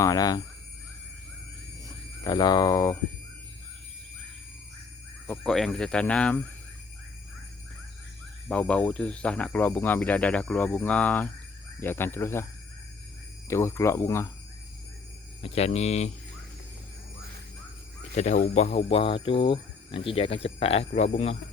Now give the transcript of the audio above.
Lah. Kalau pokok yang kita tanam bau-bau tu susah nak keluar bunga, bila dah keluar bunga dia akan terus lah, terus keluar bunga. Macam ni kita dah ubah-ubah tu, nanti dia akan cepat lah keluar bunga.